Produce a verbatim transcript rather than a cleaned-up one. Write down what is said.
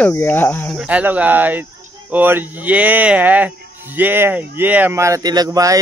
हो गया। Hello guys, और ये है ये ये है हमारा तिलक भाई।